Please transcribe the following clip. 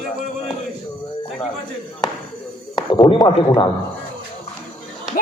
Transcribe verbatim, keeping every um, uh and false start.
তো বলি মার্কে কুণাল।